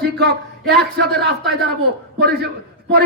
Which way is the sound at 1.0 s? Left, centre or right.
Right.